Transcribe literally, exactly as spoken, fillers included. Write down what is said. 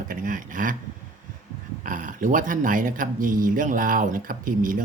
กันง่ายนะ อ่าหรือว่าท่านไหนนะครับมีเรื่องราวนะครับที่มีเรื่อง